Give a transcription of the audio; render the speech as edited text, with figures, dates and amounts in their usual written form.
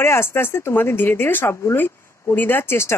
আস্তে আস্তে তোমাদের ধীরে ধীরে সবগুলোই করিয়ে দেওয়ার চেষ্টা।